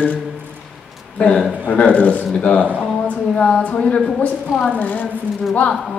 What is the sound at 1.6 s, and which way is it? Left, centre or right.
A woman's voice, left.